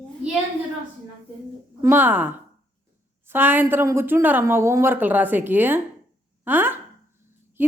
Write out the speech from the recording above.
ఏంది రాసి నాకు తెలియదు. అమ్మా, సాయంత్రం కూర్చుండారమ్మా హోంవర్క్లు రాసేకి. ఆ?